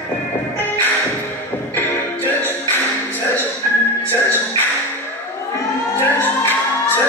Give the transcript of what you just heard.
Touch, touch, touch, touch.